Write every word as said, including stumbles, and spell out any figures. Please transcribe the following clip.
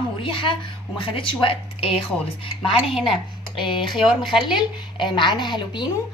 وريحه وما خدتش وقت آه خالص. معانا هنا آه خيار مخلل، آه معانا هالوبينو.